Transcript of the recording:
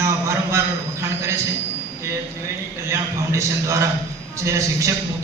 વારંવાર વખાણ કરે છે કે ત્રિવેણી કલ્યાણ ફાઉન્ડેશન દ્વારા જે શિક્ષક.